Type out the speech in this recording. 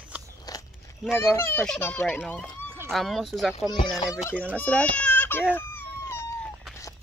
Me I go freshen up right now. And muscles are coming in and everything. You see that? Yeah.